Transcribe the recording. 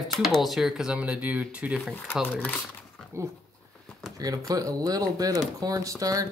I have two bowls here because I'm going to do two different colors. Ooh. So you're going to put a little bit of cornstarch.